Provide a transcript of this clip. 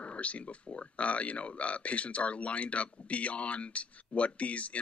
seen before. Patients are lined up beyond what these